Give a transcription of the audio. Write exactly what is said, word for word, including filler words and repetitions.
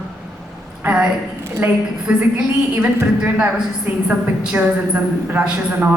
Like physically, even Prithvi and I was just seeing some pictures and some rushes and all.